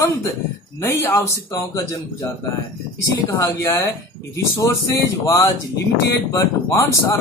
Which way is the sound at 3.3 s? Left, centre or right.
Left.